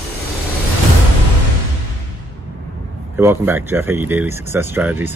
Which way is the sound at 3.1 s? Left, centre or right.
Centre.